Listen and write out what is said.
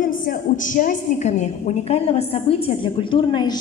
Участниками уникального события для культурной